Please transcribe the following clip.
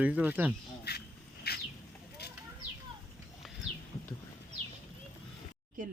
দেখতে পাচ্ছেন?